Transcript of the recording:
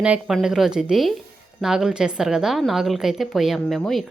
వినాయక పండుగ రోజు ఇది నాగులు చేస్తారు కదా, నాగులకైతే పోయాం మేము.